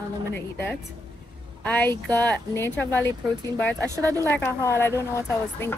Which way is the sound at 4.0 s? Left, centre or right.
Centre.